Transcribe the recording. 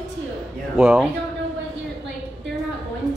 To. Yeah. Well, I don't know what you're like. They're not going.